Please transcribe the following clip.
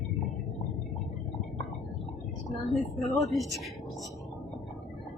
Članice vodička.